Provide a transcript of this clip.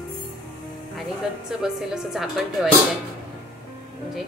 आणि गच्च बसेल असं झाकण ठेवायचं आहे, म्हणजे.